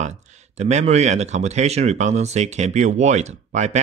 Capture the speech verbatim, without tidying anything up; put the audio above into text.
The memory and computation redundancy can be avoided by